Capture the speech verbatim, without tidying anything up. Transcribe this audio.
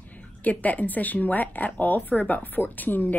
get that incision wet at all for about fourteen days.